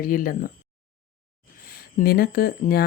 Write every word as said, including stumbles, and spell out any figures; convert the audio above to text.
കഴിയില്ലെന്ന്. നിനക്ക്.